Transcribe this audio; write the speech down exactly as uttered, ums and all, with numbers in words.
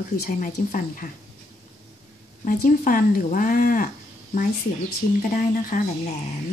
ก็คือใช้ไม้จิ้มฟันค่ะ ไม้จิ้มฟันหรือว่าไม้เสียบลูกชิ้นก็ได้นะคะ แหลมๆ